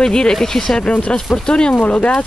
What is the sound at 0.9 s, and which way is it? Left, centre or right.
Speech, left.